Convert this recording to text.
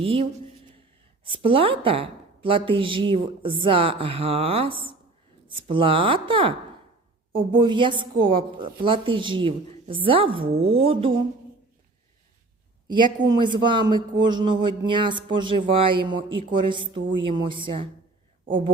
Сплата платежів за газ, сплата обов'язкова платежів за воду, яку ми з вами кожного дня споживаємо і користуємося.